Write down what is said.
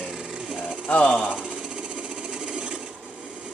Oh.